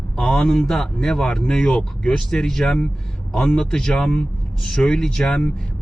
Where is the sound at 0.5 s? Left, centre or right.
Centre.